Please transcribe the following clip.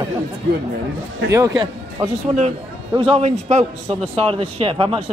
It's good, man. You okay? I was just wondering, those orange boats on the side of the ship, how much are